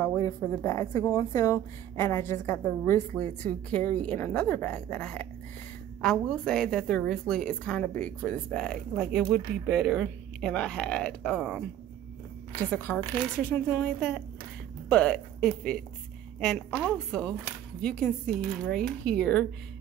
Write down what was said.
I waited for the bag to go on sale, and I just got the wristlet to carry in another bag that I had. I will say that the wristlet is kind of big for this bag. Like, it would be better if I had just a card case or something like that, but it fits. And also, you can see right here,